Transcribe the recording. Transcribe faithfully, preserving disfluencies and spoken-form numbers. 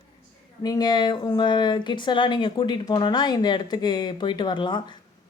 நீங்கள் உங்கள் கிட்ஸ் எல்லாம் நீங்கள் கூட்டிகிட்டு போனோன்னா இந்த இடத்துக்கு போயிட்டு வரலாம்.